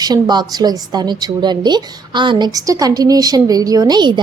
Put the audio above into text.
బాక్స్లో ఇస్తాను, చూడండి. ఆ నెక్స్ట్ కంటిన్యూషన్ వీడియోనే ఇది.